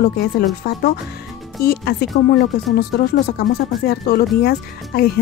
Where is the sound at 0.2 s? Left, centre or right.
Left.